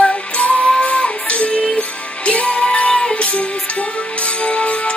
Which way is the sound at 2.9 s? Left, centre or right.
Left.